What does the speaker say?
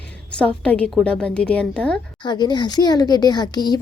ಸಾಫ್ಟಾಗಿ ಕೂಡ ಬಂದಿದೆ ಅಂತ. ಹಾಗೆಯೇ ಹಸಿ ಆಲೂಗೆಡ್ಡೆ ಹಾಕಿ ಈ.